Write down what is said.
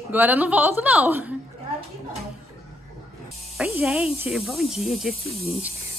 Agora eu não volto, não. Claro que não. Oi, gente, bom dia, dia seguinte.